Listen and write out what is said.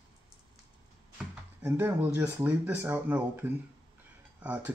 And then we'll just leave this out in the open to